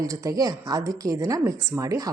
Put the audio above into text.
ಜೊತೆಗೆ ಅದಕ್ಕೆ ಇದನ್ನು ಮಿಕ್ಸ್ ಮಾಡಿ.